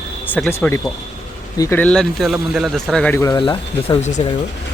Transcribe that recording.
Sakleshpur depot. ಈ ಕಡೆ ಎಲ್ಲ ನಿಂತೆಲ್ಲ ಮುಂದೆಲ್ಲ ದಸರಾ ಗಾಡಿಗಳವೆಲ್ಲ, ದಸರಾ ವಿಶೇಷ ಗಾಡಿಗಳು.